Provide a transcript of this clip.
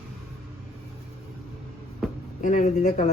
ഇങ്ങനെയാണ് ഇതിന്റെ കളർ.